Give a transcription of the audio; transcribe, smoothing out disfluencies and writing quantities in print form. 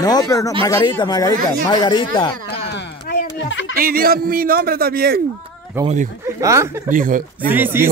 No, pero no, Margarita, Margarita, Margarita. Y dijo mi nombre también. ¿Cómo dijo? ¿Ah? Dijo, Sí.